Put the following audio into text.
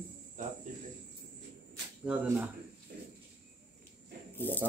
Yadana.